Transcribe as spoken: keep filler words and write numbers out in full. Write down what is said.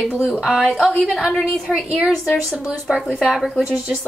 Blue eyes. Oh, even underneath her ears there's some blue sparkly fabric, which is just